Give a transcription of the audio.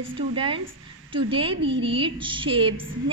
Students, today we read shapes.